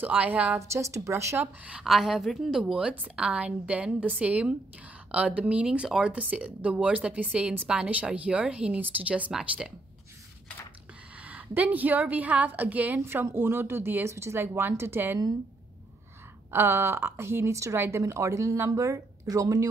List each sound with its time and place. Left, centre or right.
0.0 s a woman's voice: right
0.6 s a woman's voice: right
1.4 s a woman's voice: right
1.8 s a woman's voice: centre; by 9.3 s right
11.1 s a woman's voice: right
13.0 s speech: right
16.4 s a woman's voice: right